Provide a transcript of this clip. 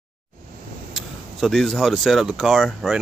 So this is how to set up the car right